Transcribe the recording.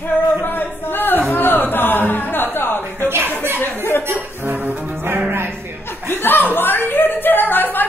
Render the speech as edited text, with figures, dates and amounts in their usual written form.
Terrorize us. No, no, darling, no, darling. Go put your pajamas. Terrorize you. No, why are you here to terrorize my